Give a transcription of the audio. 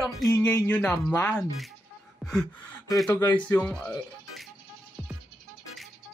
Ang ingay nyo naman. Ito guys yung...